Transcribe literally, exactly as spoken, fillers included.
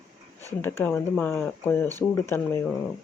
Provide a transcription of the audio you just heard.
சுண்டைக்காய் வந்து மா கொஞ்சம் சூடு தன்மை.